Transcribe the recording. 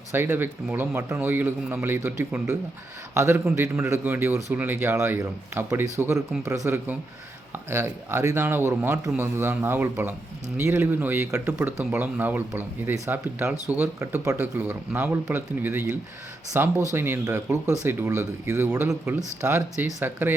Side effect மூலம் மற்ற நோய்களுக்கும் நம்மளை தொற்றிக்கொண்டு அதற்கும் ட்ரீட்மெண்ட் எடுக்க வேண்டிய ஒரு சூழ்நிலைக்கு ஆளாகிறோம். அப்படி சுகருக்கும் ப்ரெஷருக்கும் அரிதான ஒரு மாற்று மருந்து தான் நாவல் பழம். நீரிழிவு நோயை கட்டுப்படுத்தும் பழம் நாவல் பழம். இதை சாப்பிட்டால் சுகர் கட்டுப்பாட்டுக்குள் வரும். நாவல் பழத்தின் விதையில் சாம்போசைன் என்ற குளுக்கோசைட் உள்ளது. இது உடலுக்குள் ஸ்டார்ச்சை சர்க்கரை.